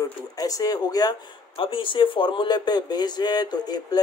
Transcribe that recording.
2 ऐसे हो गया। अभी इसे फॉर्मूले पे बेस्ड है तो a plus।